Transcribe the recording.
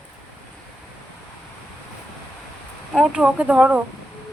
ওঠো, ওকে ধরো।